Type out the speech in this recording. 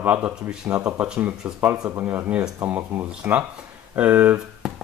W. Oczywiście na to patrzymy przez palce, ponieważ nie jest to moc muzyczna.